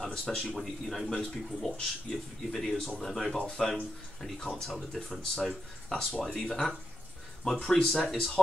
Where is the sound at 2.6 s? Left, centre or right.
Centre.